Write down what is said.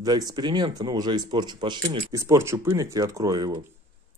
Для эксперимента, ну, уже испорчу подшипник, испорчу пыльник и открою его.